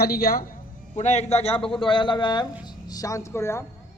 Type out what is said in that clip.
खाली घ्या. पुन्हा एकदा घ्या बघू डोळ्याला व्यायाम. शांत करूया.